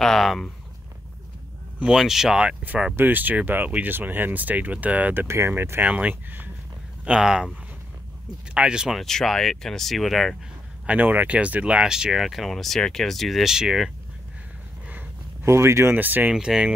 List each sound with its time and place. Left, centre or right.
0.0 s speech: centre
1.8 s speech: centre
2.4 s speech: centre
5.2 s speech: right
5.9 s speech: right
7.1 s speech: centre
8.5 s speech: centre
8.9 s speech: centre
10.9 s speech: right; by 13.9 s centre
15.4 s speech: right
15.9 s speech: right
16.3 s speech: centre